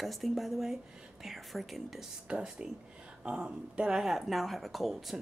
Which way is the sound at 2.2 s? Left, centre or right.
Centre.